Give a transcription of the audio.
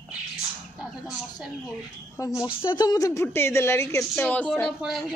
ତା ସହିତ ମଶା ବି ବହୁତ। ହଁ, ମଶା ତ ମୋତେ ଫୁଟେଇ ଦେଲାଣି, କେତେ ମଶା। ଗୋଡ଼ ଫଳେଇବାକୁ।